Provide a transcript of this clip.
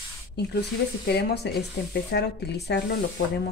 Inclusive si queremos empezar a utilizarlo, lo podemos.